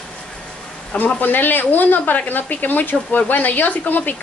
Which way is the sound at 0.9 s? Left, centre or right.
Left.